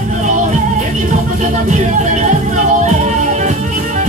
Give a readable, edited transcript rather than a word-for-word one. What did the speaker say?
E ti